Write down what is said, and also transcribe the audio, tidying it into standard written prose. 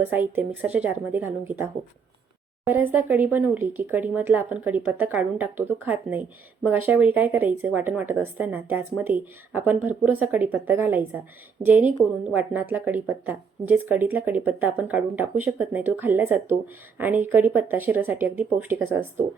साहित्य मिक्सरच्या जारमध्ये घालून घेत आहोत. बऱ्याचदा कढी बनवली की कढीमधला आपण कढीपत्ता काढून टाकतो, तो खात नाही. मग अशा वेळी काय करायचं, वाटण वाटत असताना त्याचमध्ये आपण भरपूर असा कढीपत्ता घालायचा, जेणेकरून वाटणातला कढीपत्ता म्हणजेच कढीतला कढीपत्ता आपण काढून टाकू शकत नाही, तो खाल्ला जातो आणि कढीपत्ता शरीरासाठी अगदी पौष्टिक असा असतो.